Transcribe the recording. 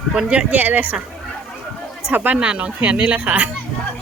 คนเยอะแยะเลยค่ะ ชาวบ้านนาหนองแคนนี่แหละค่ะ